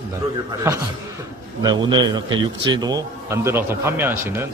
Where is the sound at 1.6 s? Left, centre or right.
Centre.